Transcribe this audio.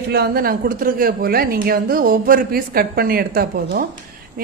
இதில் வந்து நான் கொடுத்துருக்க போல் நீங்கள் வந்து ஒவ்வொரு பீஸ் கட் பண்ணி எடுத்தால் போதும்.